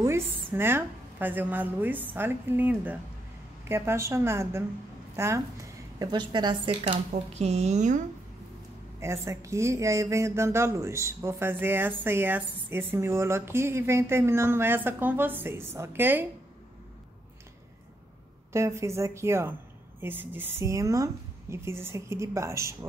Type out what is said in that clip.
Luz, né? Fazer uma luz, olha que linda. Fiquei apaixonada, tá? Eu vou esperar secar um pouquinho essa aqui, e aí eu venho dando a luz. Vou fazer essa e essa, esse miolo aqui e venho terminando essa com vocês, ok? Então, eu fiz aqui, ó, esse de cima e fiz esse aqui de baixo. Vou